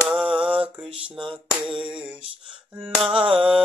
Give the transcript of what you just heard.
Krishna Krishna.